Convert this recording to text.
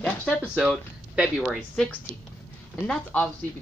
Next episode, February 16th. And that's obviously